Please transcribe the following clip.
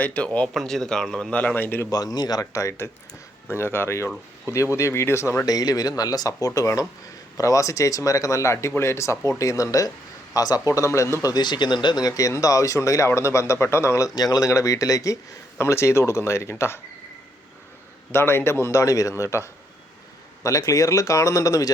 ആയിട്ട് ഓപ്പൺ ചെയ്ത് കാണണം, എന്നാലാണ് അതിന്റെ ഒരു ഭംഗി കറക്റ്റായിട്ട് നിങ്ങൾക്ക് അറിയുള്ളൂ. പുതിയ പുതിയ വീഡിയോസ് നമ്മൾ ഡെയിലി വരും. നല്ല സപ്പോർട്ട് വേണം. പ്രവാസി ചേച്ചിമാരൊക്കെ നല്ല അടിപൊളിയായിട്ട് സപ്പോർട്ട് ചെയ്യുന്നുണ്ട്. ആ സപ്പോർട്ട് നമ്മൾ എന്നും പ്രതീക്ഷിക്കുന്നുണ്ട്. നിങ്ങൾക്ക് എന്ത് ആവശ്യമുണ്ടെങ്കിലും അവിടെ നിന്ന് ബന്ധപ്പെട്ടോ, ഞങ്ങൾ നിങ്ങളുടെ വീട്ടിലേക്ക് നമ്മൾ ചെയ്തു കൊടുക്കുന്നതായിരിക്കും കേട്ടോ. ഇതാണ് അതിന്റെ മുന്താണി വരുന്നത് കേട്ടോ. നല്ല ക്ലിയറിൽ കാണുന്നുണ്ടെന്ന് വിചാരിക്കുന്നു.